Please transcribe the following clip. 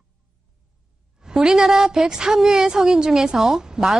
우리나라 103위의 성인 중에서